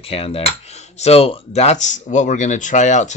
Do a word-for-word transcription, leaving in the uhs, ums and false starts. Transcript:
Can there. So that's what we're gonna try out.